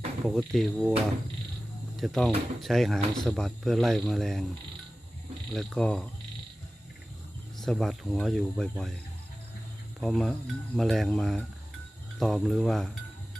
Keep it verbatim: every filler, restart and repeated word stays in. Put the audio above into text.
ปกติวัว จะต้องใช้หางสะบัดเพื่อไล่แมลง แล้วก็ สะบัดหัวอยู่บ่อยๆ เพราะแมลงมา ตอมหรือว่า